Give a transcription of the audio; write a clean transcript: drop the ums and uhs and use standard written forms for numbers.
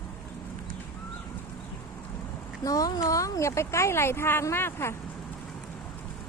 น้องน้องอย่าไปใกล้ไหลทางมากค่ะ